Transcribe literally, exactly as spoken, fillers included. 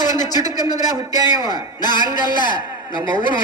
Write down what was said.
ಒಂದು ಚಿಟಕಂದ್ರ ಹುಟ್ಟ್ಯಾವ. ನಾ ಹಂಗಲ್ಲ, ನಮ್ಮ ಅವ್ವನ.